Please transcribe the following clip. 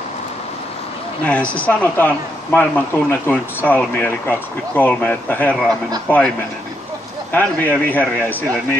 Näinhän se sanotaan maailman tunnetuin psalmi eli 23, että Herra on minun paimeneni. Hän vie viheriäisille.